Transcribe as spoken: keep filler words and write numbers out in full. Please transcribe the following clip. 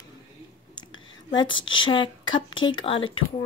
Let's check Cupcake Auditorium.